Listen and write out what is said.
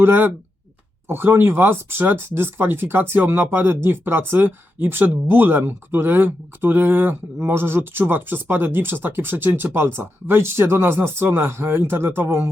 Które ochroni Was przed dyskwalifikacją na parę dni w pracy i przed bólem, który możesz odczuwać przez parę dni przez takie przecięcie palca. Wejdźcie do nas na stronę internetową.